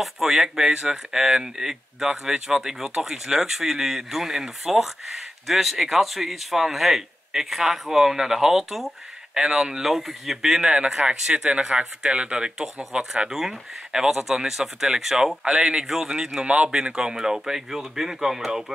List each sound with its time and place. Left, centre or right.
0.0 s speech: centre
10.6 s speech: centre
13.3 s speech: centre
16.3 s speech: right; by 18.7 s centre